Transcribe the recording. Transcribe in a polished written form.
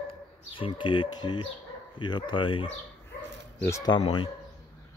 Finquei aqui e já tá aí desse tamanho.